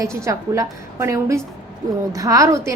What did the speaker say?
चाकूला, पण एवढी धार होते.